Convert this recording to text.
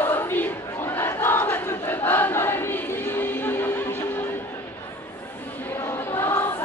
On t'attend, ma toute bonne dans le midi. Si on danse.